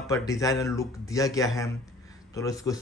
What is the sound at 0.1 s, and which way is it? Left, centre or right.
Speech, centre.